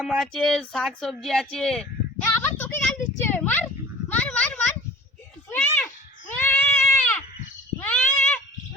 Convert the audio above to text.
আছে, শাক সবজি আছে। এ আবার তোকে গাল দিচ্ছে, মার মার মার মার।